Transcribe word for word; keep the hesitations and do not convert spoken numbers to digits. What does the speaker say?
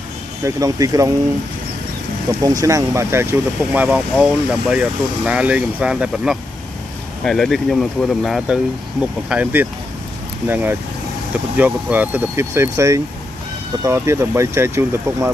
នៅក្នុងទីក្រុងកំពង់ឆ្នាំងបាទចែកជូនទៅពុកម៉ែបងប្អូនដើម្បីទស្សនាលេងកម្សាន្តតែប៉ុណ្ណោះហើយឥឡូវនេះខ្ញុំនឹងធ្វើដំណើរទៅមុខបន្ថែមទៀតនឹងទៅយកទិដ្ឋភាពផ្សេងផ្សេងបន្តទៀតដើម្បីចែកជូនទៅពុកម៉ែ។